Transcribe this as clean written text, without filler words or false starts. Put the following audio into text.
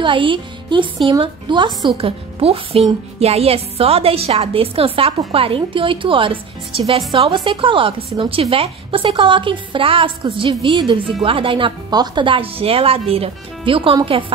Aí em cima do açúcar, por fim. E aí é só deixar descansar por 48 horas. Se tiver sol, você coloca. Se não tiver, você coloca em frascos de vidros e guarda aí na porta da geladeira. Viu como que é fácil?